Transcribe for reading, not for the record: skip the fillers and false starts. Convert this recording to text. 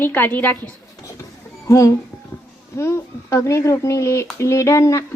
કાળજી રાખીશ. હું અગ્નિ ગ્રુપની લીડરના.